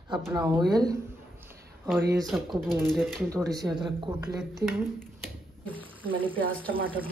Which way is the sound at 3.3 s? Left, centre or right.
Centre.